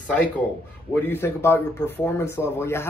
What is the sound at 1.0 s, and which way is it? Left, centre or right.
Speech, centre.